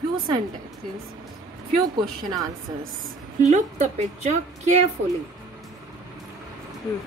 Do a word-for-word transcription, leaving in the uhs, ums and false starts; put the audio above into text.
Few sentences, few question answers. Look the picture carefully. Hmm.